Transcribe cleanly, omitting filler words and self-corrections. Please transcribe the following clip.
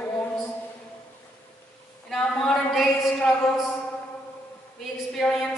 Wounds. In our modern day struggles, we experience.